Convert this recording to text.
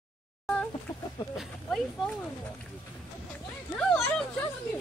Why are you following me? No, I don't trust you.